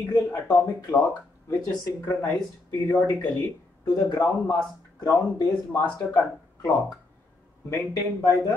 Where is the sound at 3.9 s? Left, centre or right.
Left.